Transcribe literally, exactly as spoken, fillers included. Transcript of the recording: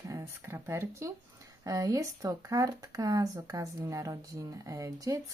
Skraperki. Jest to kartka z okazji narodzin dziecka.